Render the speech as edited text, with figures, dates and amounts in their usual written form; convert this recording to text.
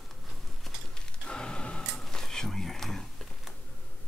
Show me your hand.